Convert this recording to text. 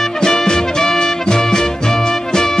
(no speech)